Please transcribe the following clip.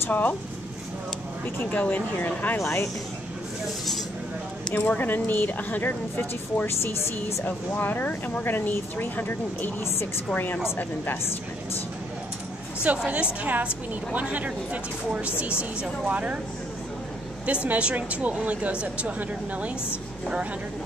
Tall. We can go in here and highlight. And we're going to need 154 cc's of water, and we're going to need 386 grams of investment. So for this cask, we need 154 cc's of water. This measuring tool only goes up to 100 millis or 100.